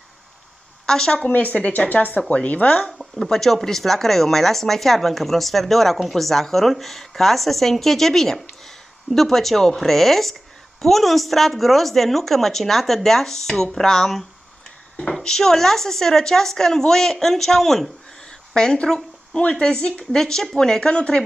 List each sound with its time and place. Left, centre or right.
0.8 s a woman's voice: centre
1.1 s speech: left
3.2 s speech: centre
15.2 s speech: centre
20.2 s speech: centre
20.8 s speech: left